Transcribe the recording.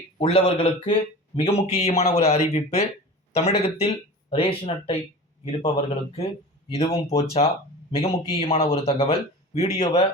உள்ளவர்களுக்கு மிக முக்கியமான ஒரு அறிவிப்பு. தமிழகத்தில் ரேஷன் அட்டை இருப்பவர்களுக்கு இதுவும் போச்சா? மிக முக்கியமான ஒரு தகவல். வீடியோவை.